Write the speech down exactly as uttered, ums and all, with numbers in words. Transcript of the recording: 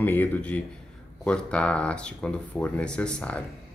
Medo de cortar a haste quando for necessário.